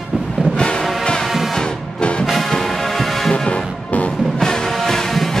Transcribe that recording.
(no speech)